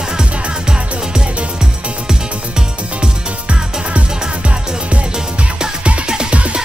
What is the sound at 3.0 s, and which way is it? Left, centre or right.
Music, right.